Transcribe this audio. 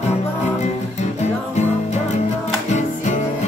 (no speech)